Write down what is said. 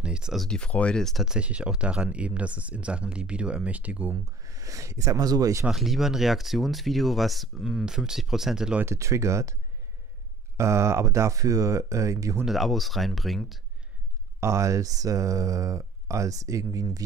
Nichts. Also die Freude ist tatsächlich auch daran eben, dass es in Sachen Libido-Ermächtigung, ich sag mal so, ich mache lieber ein Reaktionsvideo, was 50% der Leute triggert, aber dafür irgendwie 100 Abos reinbringt, als irgendwie ein